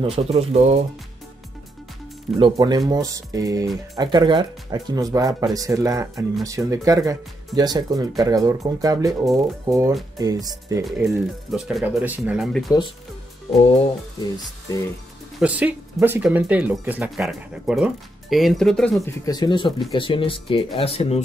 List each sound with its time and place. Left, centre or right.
0.0 s speech: right
2.4 s speech: centre
13.5 s music: centre
15.3 s speech: centre
19.2 s music: centre
19.9 s speech: centre